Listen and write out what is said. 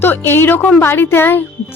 তো এইরকম বাড়িতে।